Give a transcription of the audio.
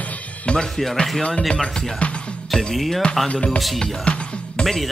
Murcia, Región de Murcia. Sevilla, Andalucía. Mérida.